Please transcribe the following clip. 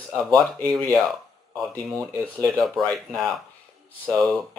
What area of the moon is lit up right now? So.